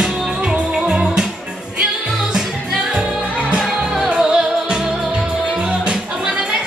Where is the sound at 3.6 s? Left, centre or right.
Centre.